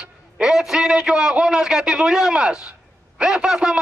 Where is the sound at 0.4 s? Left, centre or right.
Centre.